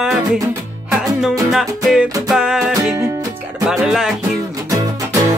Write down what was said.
I know not everybody's got a body like you.